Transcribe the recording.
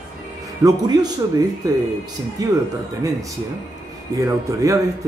Lo curioso de este sentido de pertenencia y de la autoridad de este